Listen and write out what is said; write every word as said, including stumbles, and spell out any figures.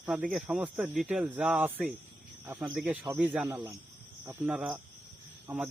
আপনাদেরকে সমস্ত ডিটেল যা আছে আপনাদেরকে সবই জানালাম। আপনারা আমাদের।